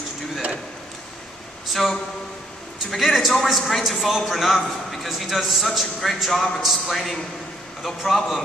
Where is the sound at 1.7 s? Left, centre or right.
Centre.